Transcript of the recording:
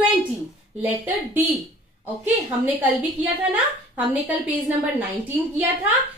20, letter D. Okay, हमने कल भी किया था ना, हमने कल पेज नंबर 19 किया था।